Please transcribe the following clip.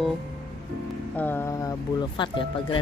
Boulevard ya, Pak.